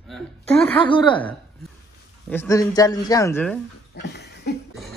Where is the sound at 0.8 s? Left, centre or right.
Centre.